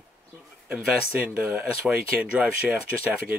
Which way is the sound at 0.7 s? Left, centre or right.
Right.